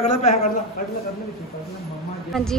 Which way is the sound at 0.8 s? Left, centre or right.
Left.